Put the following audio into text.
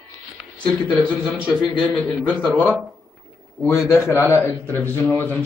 سلك التلفزيون زي ما أنتم شايفين جاي من الانفلتر ورا وداخل على التلفزيون هو زي ما.